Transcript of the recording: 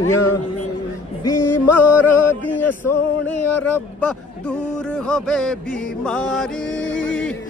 बीमारां दियां सोहणिया रब्बा दूर होवे बीमारी।